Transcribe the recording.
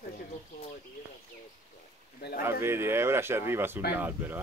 Ah, vedi, ora ci arriva sull'albero.